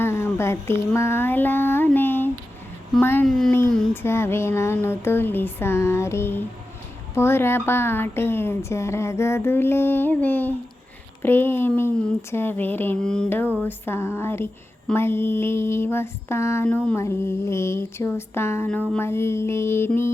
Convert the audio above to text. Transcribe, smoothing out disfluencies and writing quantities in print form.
బతిమాలానే మన్నించవే నన్ను తొలిసారి, పొరపాటే జరగదులేవే ప్రేమించవే రెండోసారి, మళ్ళీ వస్తాను మళ్ళీ చూస్తాను మళ్ళీ.